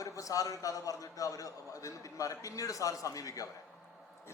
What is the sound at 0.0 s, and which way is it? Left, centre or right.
A man's voice, left.